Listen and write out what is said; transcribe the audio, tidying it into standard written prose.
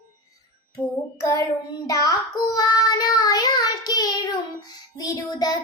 പൂക്കളുണ്ടാക്കുവാനായാൾ കേഴും വിരുദ.